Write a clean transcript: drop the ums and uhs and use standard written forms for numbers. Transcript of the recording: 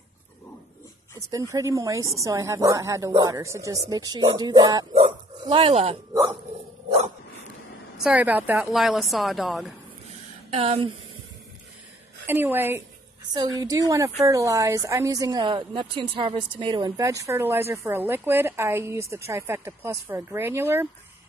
It's been pretty moist, so I have not had to water. So just make sure you do that. Lila! Sorry about that. Lila saw a dog. Anyway, so you do want to fertilize. I'm using a Neptune's Harvest tomato and veg fertilizer for a liquid. I use the Trifecta Plus for a granular.